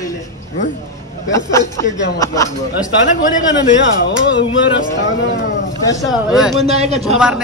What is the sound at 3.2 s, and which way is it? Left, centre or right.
Speech, left.